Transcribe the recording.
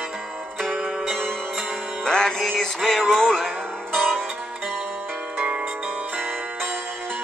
That keeps me rolling.